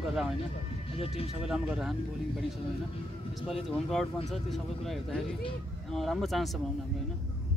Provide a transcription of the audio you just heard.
गरेर होइन, as a team सबै राम्रो गरेर छन्, बोलिङ ब्याटिङ सबै होइन। यसपालि होम क्राउड पनि छ, त्यो सबै कुरा हेर्दाखेरि राम्रो चान्स छ भनौँ न हाम्रो होइन।